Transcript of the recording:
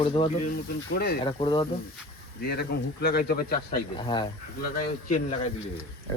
করে দেবো তো, তীরের মতন করে এটা করে দেবো তো, দিয়ে এরকম হুক লাগাইতে হবে চার সাইডে। হ্যাঁ, হুক লাগাই ওই চেন লাগাই দিলে হয়ে যাবে।